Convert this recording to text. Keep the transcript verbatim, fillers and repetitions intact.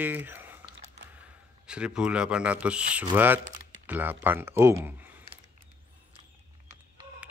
seribu delapan ratus watt delapan ohm.